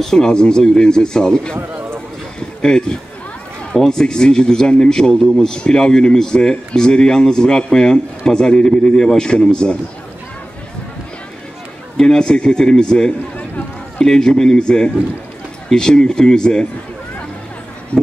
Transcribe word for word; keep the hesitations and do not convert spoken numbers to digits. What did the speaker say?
Olsun. Ağzınıza yüreğinize sağlık. Evet, on sekizinci düzenlemiş olduğumuz pilav günümüzde bizleri yalnız bırakmayan Pazaryeri Belediye Başkanımıza, Genel Sekreterimize, İl Encümenimize, ilçe müftümüze,